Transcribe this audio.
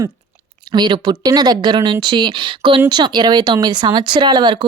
వీరు పుట్టిన దగ్గర నుంచి కొంచెం 29 సంవత్సరాల వరకు.